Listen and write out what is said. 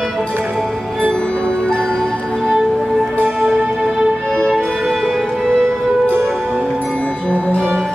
(no speech)